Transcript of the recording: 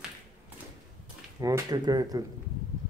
Вот какая тут.